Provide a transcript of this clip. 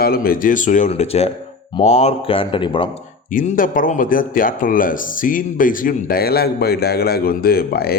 SJ சூர்யாவும் நடித்த Mark Antony படம். இந்த படமும் பார்த்தீங்கன்னா தியேட்டரில் scene by scene, dialogue by dialogue வந்து.